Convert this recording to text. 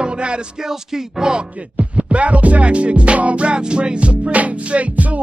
Don't have the skills, keep walking. Battle tactics, raw raps reign supreme. Stay tuned.